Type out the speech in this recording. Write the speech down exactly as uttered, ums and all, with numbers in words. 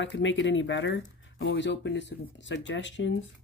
I could make it any better. I'm always open to some suggestions.